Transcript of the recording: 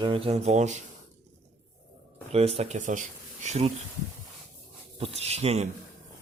Bierzemy ten wąż. To jest takie coś, śrut pod ciśnieniem.